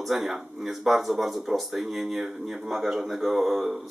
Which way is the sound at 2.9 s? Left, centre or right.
Right.